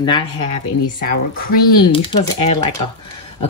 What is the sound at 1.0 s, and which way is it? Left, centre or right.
Speech, left.